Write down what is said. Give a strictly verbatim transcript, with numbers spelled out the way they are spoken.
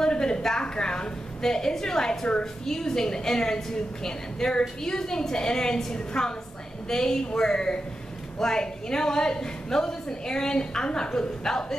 Little bit of background, the Israelites were refusing to enter into Canaan. They're refusing to enter into the promised land. They were like, you know what, Moses and Aaron, I'm not really about this.